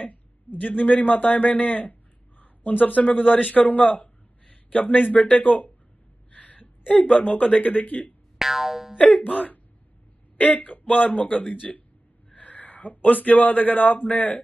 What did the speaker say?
जितनी मेरी माताएं बहनें हैं, उन सबसे मैं गुजारिश करूंगा कि अपने इस बेटे को एक बार मौका देके देखिए, एक बार मौका दीजिए। उसके बाद अगर आपने